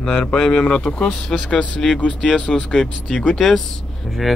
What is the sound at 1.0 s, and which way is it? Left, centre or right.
Speech, centre.